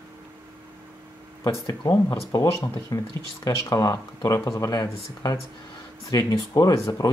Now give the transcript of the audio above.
Под стеклом расположена тахиметрическая шкала, которая позволяет засекать среднюю скорость за